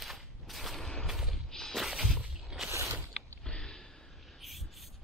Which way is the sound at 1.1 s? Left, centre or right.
Centre.